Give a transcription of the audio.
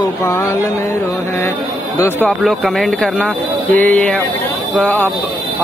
गोपाल मेरो है। दोस्तों आप लोग कमेंट करना कि ये आप।